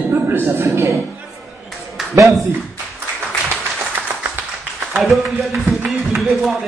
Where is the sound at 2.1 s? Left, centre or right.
Right.